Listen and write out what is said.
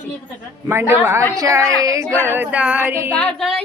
मांडवाच्या एक दारी.